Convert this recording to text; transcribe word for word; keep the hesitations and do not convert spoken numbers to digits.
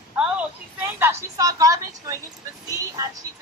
Oh, she's saying that she saw garbage going into the sea and she.